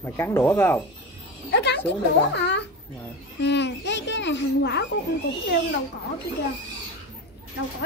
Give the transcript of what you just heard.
Mày cắn đũa phải không? Nó cắn chiếc đũa hả? Nè, cái này thành quả của con cục kia, đầu cỏ kia kìa. Đầu cỏ.